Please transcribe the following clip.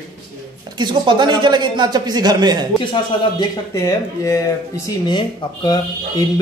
किसी को पता नहीं चलेगा इतना अच्छा पीसी घर में है। उसके साथ साथ आप देख सकते हैं ये पीसी में आपका।